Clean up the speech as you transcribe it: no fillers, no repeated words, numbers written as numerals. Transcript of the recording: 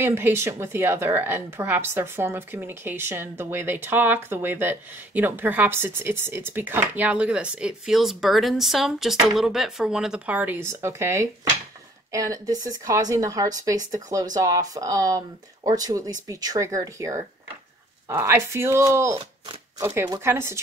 Impatient with the other, and perhaps their form of communication, the way they talk, the way that, you know, perhaps it's become, yeah, look at this. It feels burdensome just a little bit for one of the parties, okay? And this is causing the heart space to close off, or to at least be triggered here. I feel, okay, what kind of situation?